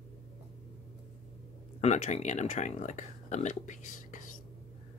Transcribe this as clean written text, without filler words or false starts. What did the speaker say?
I'm not trying the end, I'm trying like a middle piece, because